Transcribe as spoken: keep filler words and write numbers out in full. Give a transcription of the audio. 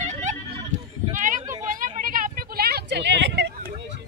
Madam को बोलना पड़ेगा, आपने बुलाया, हम चले आए।